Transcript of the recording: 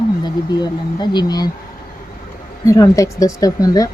Hamda gi biyolamda jimiya Rom text the stuff on the.